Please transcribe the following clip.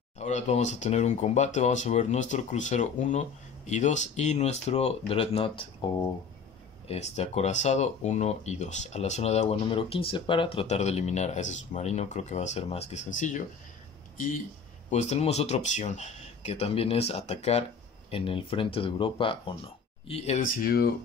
Ahora vamos a tener un combate, vamos a ver nuestro crucero 1 y 2 y nuestro Dreadnought o acorazado 1 y 2 a la zona de agua número 15 para tratar de eliminar a ese submarino. Creo que va a ser más que sencillo. Y pues tenemos otra opción, que también es atacar en el frente de Europa o no. Y he decidido